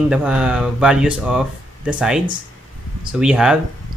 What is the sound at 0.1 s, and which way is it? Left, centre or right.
Speech, centre.